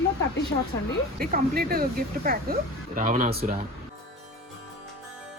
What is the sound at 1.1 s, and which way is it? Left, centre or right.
Speech, right.